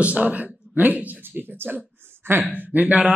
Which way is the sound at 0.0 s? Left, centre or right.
Right.